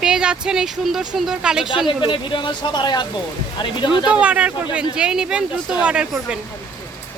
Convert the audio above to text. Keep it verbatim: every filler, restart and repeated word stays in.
পেয়ে যাচ্ছেন এই সুন্দর সুন্দর কালেকশনগুলো। ভিডিও মাল সব আড়াই হাত বহর। আর এই ভিডিও দ্রুত অর্ডার করবেন, যেই নেবেন দ্রুত অর্ডার করবেন।